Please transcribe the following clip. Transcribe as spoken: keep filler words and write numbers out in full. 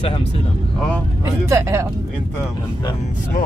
Hemsidan. Ja, ja, just Inte än. Inte än, men snart.